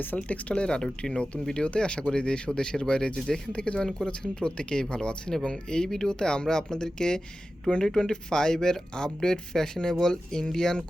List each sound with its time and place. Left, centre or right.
0.2 s speech: left
0.8 s speech: left
5.8 s speech: centre
6.1 s speech: left